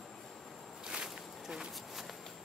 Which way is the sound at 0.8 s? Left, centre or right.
Right.